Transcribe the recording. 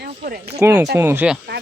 કૂણું કૂણું છે.